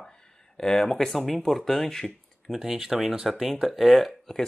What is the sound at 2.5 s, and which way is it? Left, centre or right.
Speech, centre.